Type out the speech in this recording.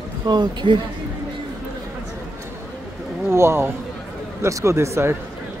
Okay. Wow. Let's go this side.